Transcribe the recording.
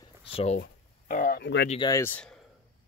So I'm glad you guys